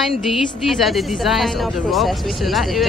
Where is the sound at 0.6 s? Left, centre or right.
Centre.